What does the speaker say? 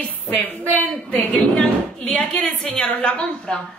Dice, vente, que Lía quiere enseñaros la compra.